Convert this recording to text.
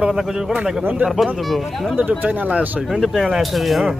نن د ډیوټۍ نه لایا شوی. نن ډیوټۍ نه لایا شوی.